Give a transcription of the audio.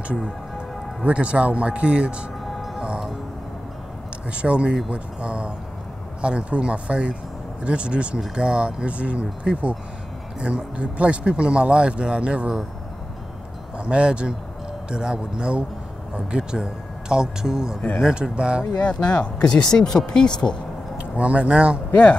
To reconcile with my kids. It showed me how to improve my faith. It introduced me to God. It introduced me to people, and it placed people in my life that I never imagined that I would know or get to talk to or be mentored by. Where are you at now? Because you seem so peaceful. Where I'm at now? Yeah.